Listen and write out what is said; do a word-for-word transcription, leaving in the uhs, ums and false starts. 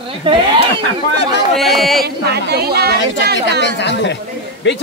Ey, ¿qué está pensando?